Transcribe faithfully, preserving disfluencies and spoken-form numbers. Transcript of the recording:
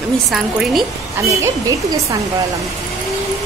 আমি স্নান করিনি, আমি আগে বেটুকে স্নান করালাম।